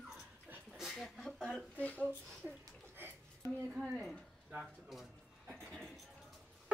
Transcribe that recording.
ভালো থেকো। আমি এখানে। ডাকছে তোমায়।